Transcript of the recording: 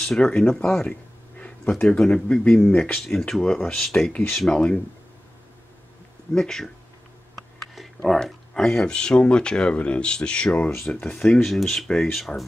That are in the body, but they're going to be mixed into a steaky smelling mixture. All right, I have so much evidence that shows that the things in space are